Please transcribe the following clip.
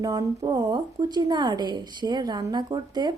Non può cucinare, সে রান্না করতে।